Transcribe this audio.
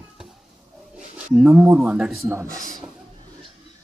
Number one, that is knowledge.